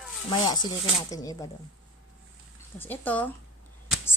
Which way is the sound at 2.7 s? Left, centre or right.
Centre.